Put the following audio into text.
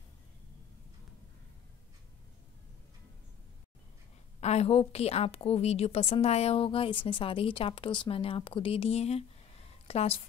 I hope कि आपको video पसंद आया होगा। इसमें सारे ही चैप्टर्स मैंने आपको दे दिए हैं। क्लास।